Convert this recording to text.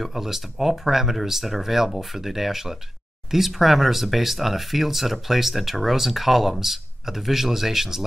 A list of all parameters that are available for the dashlet. These parameters are based on the fields that are placed into rows and columns of the visualization's